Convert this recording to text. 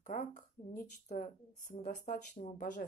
как нечто самодостаточному божественному.